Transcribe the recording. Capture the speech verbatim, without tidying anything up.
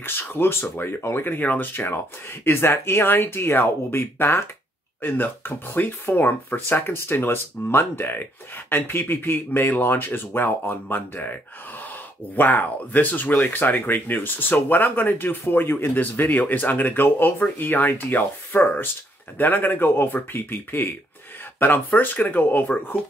Exclusively, you're only gonna hear on this channel, is that E I D L will be back in the complete form for second stimulus Monday, and P P P may launch as well on Monday. Wow, this is really exciting, great news. So what I'm gonna do for you in this video is I'm gonna go over E I D L first, and then I'm gonna go over P P P. But I'm first gonna go over who